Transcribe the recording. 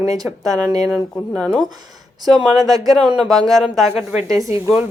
చెప్తానని నేను అనుకుంటున్నాను. సో మన దగ్గర ఉన్న బంగారం తాకట్టు పెట్టేసి గోల్డ్.